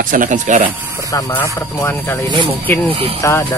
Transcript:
Laksanakan sekarang. Pertama, pertemuan kali ini mungkin kita